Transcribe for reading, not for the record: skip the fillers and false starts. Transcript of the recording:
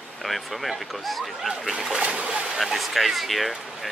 I mean, for me, because it's not really cold. And the skies here.